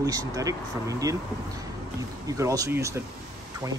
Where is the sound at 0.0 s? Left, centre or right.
Centre.